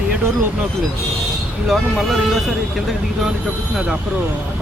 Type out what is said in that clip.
ఏ డోర్లు ఓపెన్ అవుతలేదు. ఈ లోకం మళ్ళీ రెండోసారి కిందకి దిగుదాం అనేటప్పుడు నాది అప్పర్.